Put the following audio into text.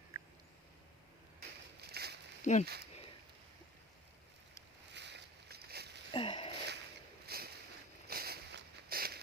นู่น